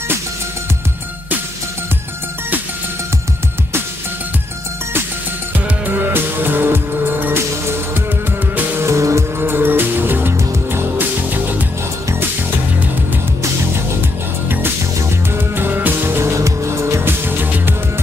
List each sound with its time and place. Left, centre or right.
5.9 s music: right
15.0 s music: right